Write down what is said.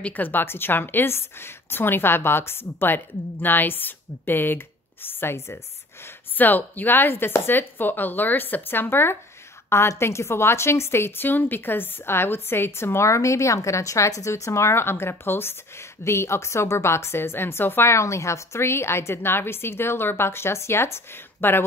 Because BoxyCharm is 25 bucks, but nice big sizes. So you guys, this is it for Allure September. Thank you for watching. Stay tuned because I would say tomorrow, maybe I'm going to try to do it tomorrow. I'm going to post the October boxes. And so far I only have 3. I did not receive the Allure box just yet, but I will.